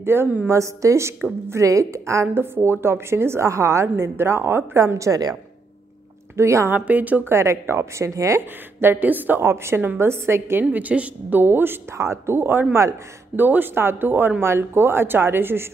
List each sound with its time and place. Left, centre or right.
0.0 s a woman's voice: right
0.5 s a woman's voice: right
2.3 s a woman's voice: right
6.3 s a woman's voice: right
6.7 s speech: right
7.3 s a woman's voice: right
8.4 s speech: right
9.4 s a woman's voice: right
10.6 s a woman's voice: right